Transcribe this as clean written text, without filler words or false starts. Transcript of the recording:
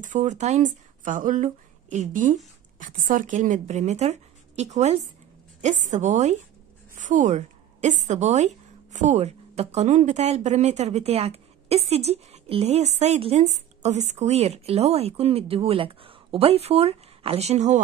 4 times. فهقول له ال P اختصار كلمة perimeter equals S by 4، S by 4. ده القانون بتاع ال perimeter بتاعك. S دي اللي هي ال side length of square اللي هو هيكون مديهولك، و by 4 علشان هو.